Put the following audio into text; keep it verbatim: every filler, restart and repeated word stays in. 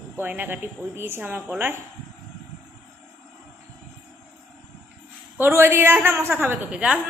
গয়নাগাটি পরিয়ে দিয়েছে আমার গলায়। গরু ওইদিকে যাস না, মশা খাবে তোকে, যাস।